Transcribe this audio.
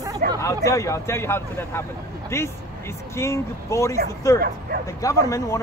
I'll tell you how did that happen. This is King Boris III. The government wanted